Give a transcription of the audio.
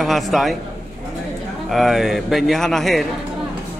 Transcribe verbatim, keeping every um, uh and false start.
Hastai. Ay, benye hana her.